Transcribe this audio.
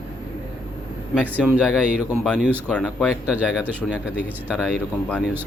Maximum জায়গায় এরকম বান use করে না, কয়েকটা জায়গাতে শুনে একটা দেখেছি তারা এরকম বান ইউজ।